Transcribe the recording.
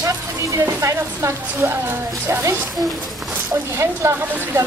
Geschafft, wieder den Weihnachtsmarkt zu errichten und die Händler haben uns wieder